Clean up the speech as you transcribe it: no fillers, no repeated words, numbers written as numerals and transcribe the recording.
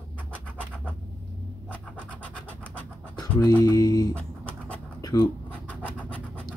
Three, two.